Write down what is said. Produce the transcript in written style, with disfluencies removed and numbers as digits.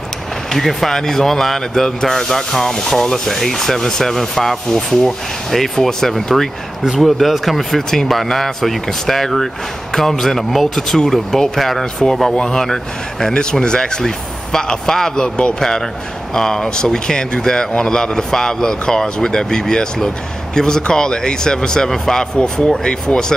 You can find these online at dubsandtires.com or call us at 877-544-8473. This wheel does come in 15 by 9, so you can stagger it. Comes in a multitude of bolt patterns, 4x100, and this one is actually a 5-lug bolt pattern, so we can do that on a lot of the 5-lug cars with that BBS look. Give us a call at 877-544-8473.